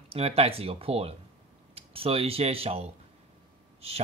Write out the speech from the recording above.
因为袋子有破了，所以一些小。